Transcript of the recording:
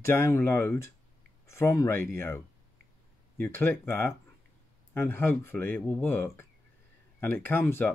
Download from Radiooooo. You click that and hopefully it will work. And it comes up.